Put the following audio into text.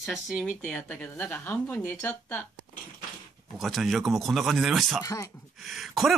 写真見てやったけど、なんか半分寝ちゃった。お母ちゃんリラックマこんな感じになりました。はい。これ。